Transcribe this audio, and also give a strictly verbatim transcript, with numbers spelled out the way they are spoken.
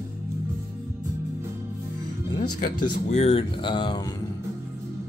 And it's got this weird um,